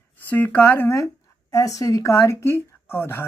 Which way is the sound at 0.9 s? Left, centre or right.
Left.